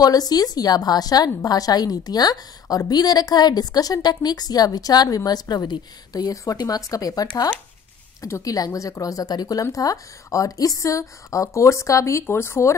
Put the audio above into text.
Policies या भाषाई नीतियां, और बी दे रखा है डिस्कशन टेक्निक्स या विचार विमर्श प्रविधि। तो ये 40 मार्क्स का पेपर था जो कि language across the curriculum था। और इस कोर्स का भी, कोर्स 4।